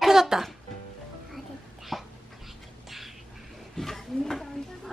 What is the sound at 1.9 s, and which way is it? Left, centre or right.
Dog, centre.